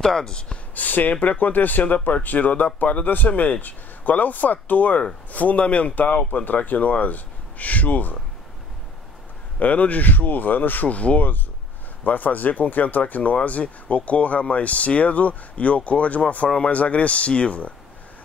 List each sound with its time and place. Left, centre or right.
0.0 s speech: centre
0.7 s speech: left
9.6 s speech: left
12.0 s speech: left